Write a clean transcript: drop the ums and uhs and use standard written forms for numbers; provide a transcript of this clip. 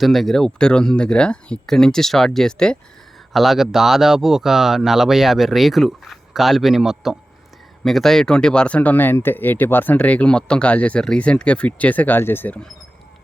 దగ్గర, ఉప్పుటేరు వంతెన దగ్గర ఇక్కడి నుంచి స్టార్ట్ చేస్తే అలాగ దాదాపు ఒక 40-50 రేకులు కాలిపోయినాయి మొత్తం. మిగతా 20% ఉన్నాయి అంతే. 80% రేకులు మొత్తం కాల్ చేశారు. రీసెంట్గా ఫిట్ చేసే కాల్ చేశారు.